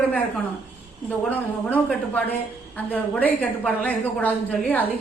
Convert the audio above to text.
இருக்கணும். இந்த உணவு கட்டுப்பாடு, அந்த உடை கட்டுப்பாடெல்லாம் இருக்கக்கூடாதுன்னு சொல்லி. அது.